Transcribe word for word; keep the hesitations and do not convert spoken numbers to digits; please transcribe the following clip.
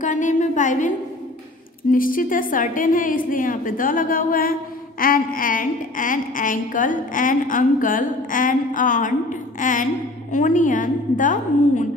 का नेम है बाइबल, निश्चित है, सर्टेन है, इसलिए यहाँ पे द लगा हुआ है। An ant, an ankle, an uncle, an aunt, an onion, the moon.